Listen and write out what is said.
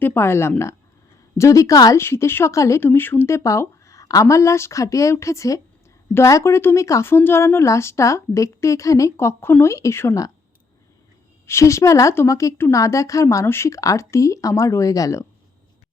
পারলাম না। যদি কাল শীতের সকালে তুমি শুনতে পাও আমার লাশ খাটিয়ায় উঠেছে, দয়া করে তুমি কাফন জড়ানো লাশটা দেখতে এখানে কখনোই এসো না। শেষবেলা তোমাকে একটু না দেখার মানসিক আর্তি আমার রয়ে গেল।